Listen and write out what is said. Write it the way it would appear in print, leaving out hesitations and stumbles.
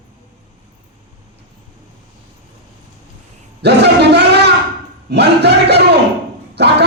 जसं दुधाला मंथन करून.